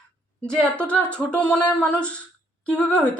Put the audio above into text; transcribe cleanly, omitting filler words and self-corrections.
যে এতটা ছোট মনের মানুষ কিভাবে হইতে।